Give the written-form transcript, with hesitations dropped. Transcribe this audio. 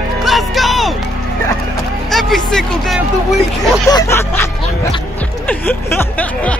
Let's go! Every single day of the week.